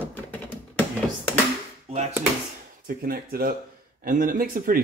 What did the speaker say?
Use the latches to connect it up, and then it makes a pretty